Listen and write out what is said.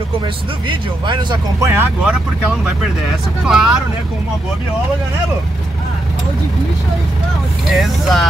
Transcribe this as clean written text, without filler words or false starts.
No começo do vídeo, vai nos acompanhar agora, porque ela não vai perder essa, claro, né? Como uma boa bióloga, né, Lu? Ah, falou de bicho, a gente tá onde? Exato.